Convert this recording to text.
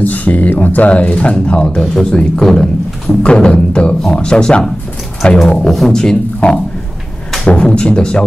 期我在探讨的就是以个人的肖像，还有我父亲的肖。